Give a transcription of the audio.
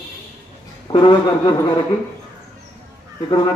కురువ గర్జప్ప గారికి ఇక్కడ.